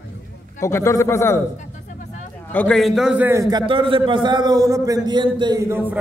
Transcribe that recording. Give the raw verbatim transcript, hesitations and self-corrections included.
¿O catorce pasados? Ok, entonces catorce pasados, uno pendiente y dos.